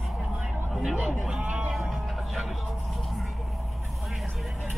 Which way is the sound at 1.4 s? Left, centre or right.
Right.